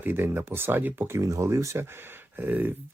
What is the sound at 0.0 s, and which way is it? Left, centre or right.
Speech, right.